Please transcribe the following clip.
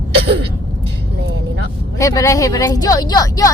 ແນ່ນີ້เนาะ เฮ็ดไปเลยเฮ็ดไปเลยโยโยโย